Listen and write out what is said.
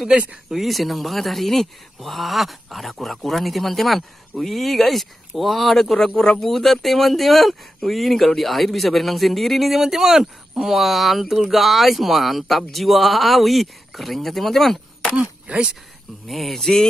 Guys, wih, senang banget hari ini. Wah, ada kura-kura nih teman-teman. Wih guys, wah ada kura-kura putar teman-teman. Wih, ini kalau di air bisa berenang sendiri nih teman-teman. Mantul guys, mantap jiwa. Wih, kerennya teman-teman. Guys, amazing.